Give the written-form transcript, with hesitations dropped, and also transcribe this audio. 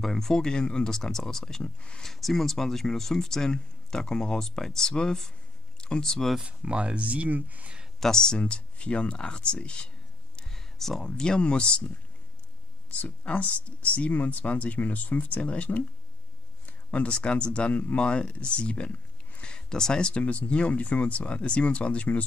Beim Vorgehen und das Ganze ausrechnen. 27 minus 15, da kommen wir raus bei 12 und 12 mal 7, das sind 84. So, wir mussten zuerst 27 minus 15 rechnen und das Ganze dann mal 7. Das heißt, wir müssen hier um die 27 minus